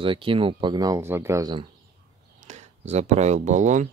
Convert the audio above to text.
Закинул, погнал за газом. Заправил баллон.